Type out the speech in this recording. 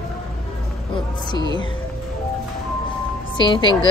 Let's see. See anything good?